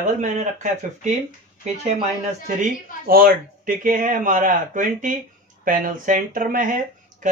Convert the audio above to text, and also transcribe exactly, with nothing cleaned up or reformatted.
Level मैंने रखा है फिफ्टीन, पीछे माइनस थ्री और डिके है हमारा twenty. Panel centre में है।